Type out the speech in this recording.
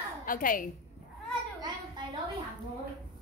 Ok. Tay đó mới hầm thôi.